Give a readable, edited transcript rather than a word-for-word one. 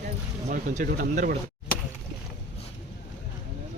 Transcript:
కొంచెం అందరు పడుతుంది.